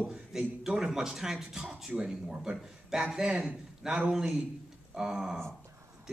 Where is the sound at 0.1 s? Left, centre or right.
Centre.